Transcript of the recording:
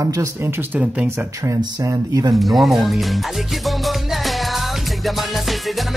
I'm just interested in things that transcend even normal meaning.